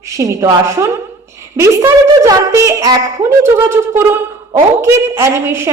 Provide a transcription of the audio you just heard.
সীমিত আসন। বিস্তারিত জানতে এখনই যোগাযোগ করুন অঙ্কিত অ্যানিমেশন।